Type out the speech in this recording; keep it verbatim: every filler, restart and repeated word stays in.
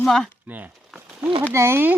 บ่ แน่ นี่พอดี